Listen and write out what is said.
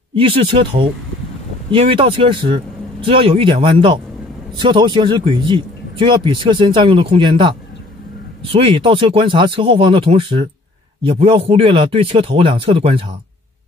一是车头，因为倒车时只要有一点弯道，车头行驶轨迹就要比车身占用的空间大，所以倒车观察车后方的同时，也不要忽略了对车头两侧的观察。